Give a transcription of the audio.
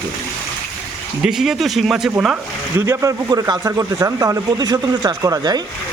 দেশি জাতীয় শিং মাছের পোনা যদি আপনার পুকুরে কালচার করতে চান তাহলে প্রতি শতাংশ চাষ করা যায়।